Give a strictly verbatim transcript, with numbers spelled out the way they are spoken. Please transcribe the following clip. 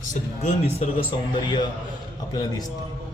सगळं निसर्ग सौंदर्य आपल्याला दिसतं.